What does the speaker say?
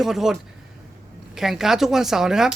โหดๆแข่งการ์ดทุกวันเสาร์นะครับ